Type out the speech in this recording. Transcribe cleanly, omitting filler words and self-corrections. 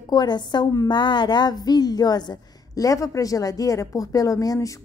Decoração maravilhosa! Leva para a geladeira por pelo menos